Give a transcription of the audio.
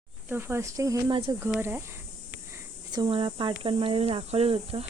तर first thing, हे माझं घर आहे. सो मला पार्ट 1मध्ये दाखवलं होतं.